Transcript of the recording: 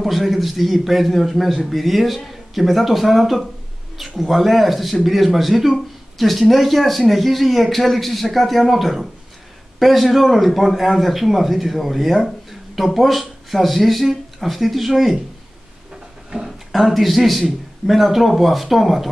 Έρχεται στη γη, παίρνει ορισμένες εμπειρίες και μετά το θάνατο τις κουβαλάει αυτές τις εμπειρίες μαζί του και συνέχεια συνεχίζει η εξέλιξη σε κάτι ανώτερο. Παίζει ρόλο λοιπόν, εάν δεχτούμε αυτή τη θεωρία, το πώς θα ζήσει αυτή τη ζωή. Αν τη ζήσει με έναν τρόπο αυτόματο,